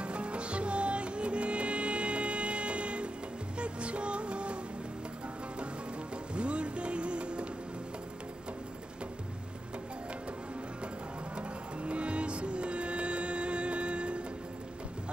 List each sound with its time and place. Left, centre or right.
0.0 s music: right
6.3 s music: right
11.3 s music: right